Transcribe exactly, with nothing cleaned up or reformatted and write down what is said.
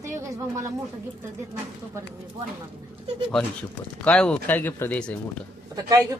योगेश भाऊ मला मोठं गिफ्ट देत नाही तोपर्यंत मी बोलणार नाही. होय शपथ. काय हो, काय गिफ्ट द्यायचंय मोठं? आता काय?